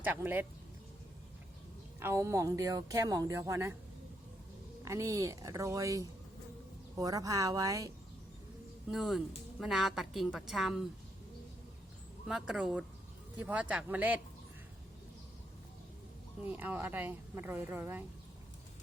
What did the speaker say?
จากเมล็ด เอาหม่องเดียวแค่หม่องเดียวพอนะ อันนี้โรย โหระพาไว้ นู่นมะนาวตัดกิ่งปักชำ มะกรูดที่เพาะจากเมล็ด นี่เอาอะไรมาโรยโรยไว้